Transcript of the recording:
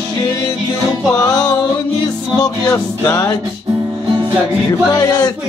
Очереди упал, не смог я встать. Загребая.